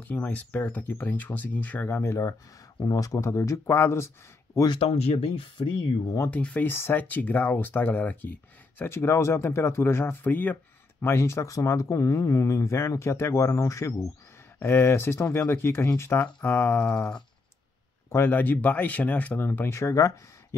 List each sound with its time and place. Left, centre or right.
0.0 s speech: left
2.8 s speech: left
5.6 s speech: left
6.3 s speech: centre
6.7 s speech: left
18.1 s speech: left